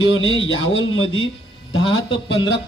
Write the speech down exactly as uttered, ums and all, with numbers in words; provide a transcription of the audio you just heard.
ने यावलमध्ये दहा ते पंधरा.